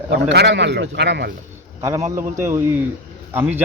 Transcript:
কারা মারলো? কারা মারলো? কারা মারলো বলতে ওই আমি।